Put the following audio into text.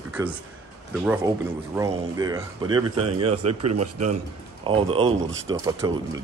Because the rough opening was wrong there. But everything else, they pretty much done all the other little stuff I told them to